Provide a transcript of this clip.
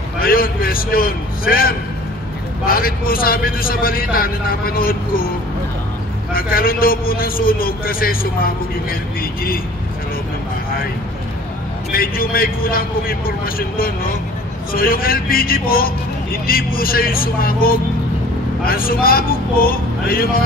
Ngayon, question, Sir, bakit po sabi doon sa balita na napanood ko, nagkaroon daw po ng sunog kasi sumabog yung LPG sa loob ng bahay? Medyo may kulang pong impormasyon doon, no? So yung LPG po, hindi po siya yung sumabog. Ang sumabog po ay yung mga